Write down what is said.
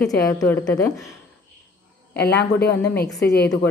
ചേർത്ത് കൊടുത്തത്. എല്ലാം കൂടി ഒന്ന് മിക്സ് ചെയ്ത്.